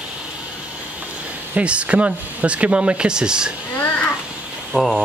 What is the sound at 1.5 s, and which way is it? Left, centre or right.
Speech, centre.